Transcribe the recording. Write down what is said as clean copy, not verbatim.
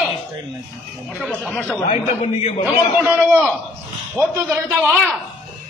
ఏమనుకుంటావు నువ్వు? కోర్టు జరుగుతావా?